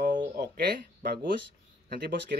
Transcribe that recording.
Oke, bagus, nanti bos kirim.